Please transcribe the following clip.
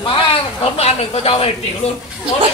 Má thằng Tuấn mà ăn được tao cho mày 1 triệu luôn.